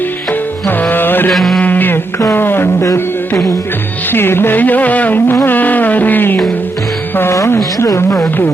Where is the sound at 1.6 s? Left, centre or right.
Left.